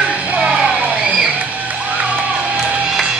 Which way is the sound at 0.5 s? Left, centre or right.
Right.